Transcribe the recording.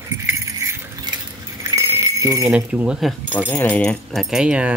Chuông nha anh em, Trung Quốc ha. Còn cái này nè là cái.